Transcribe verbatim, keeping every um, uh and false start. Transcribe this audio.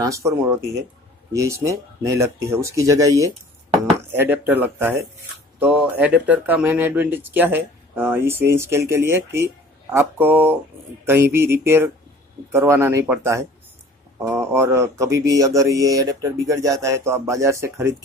Transformer होती है ये इसमें नहीं लगती है, उसकी जगह ये एडेप्टर लगता है। तो एडेप्टर का मेन एडवांटेज क्या है इस वेइंग स्केल के लिए कि आपको कहीं भी रिपेयर करवाना नहीं पड़ता है, और कभी भी अगर ये एडेप्टर बिगड़ जाता है तो आप बाजार से खरीद।